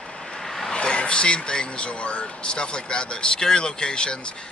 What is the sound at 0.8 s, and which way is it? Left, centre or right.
Speech, left.